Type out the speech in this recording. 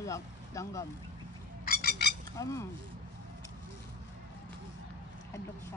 Langgam. Hadlok siya.